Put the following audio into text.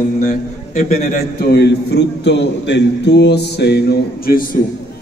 E benedetto il frutto del tuo seno, Gesù.